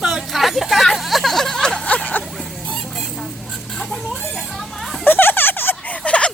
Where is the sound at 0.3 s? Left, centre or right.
Centre.